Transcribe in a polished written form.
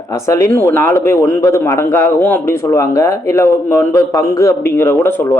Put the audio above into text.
அசலின் 4/9 மடங்காகவும் அப்படின்னு சொல்லுவாங்க, இல்லை 9 பங்கு அப்படிங்கிற கூட சொல்லுவாங்க.